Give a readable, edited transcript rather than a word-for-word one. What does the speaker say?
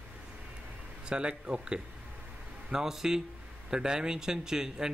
Select OK. Now see the dimension change and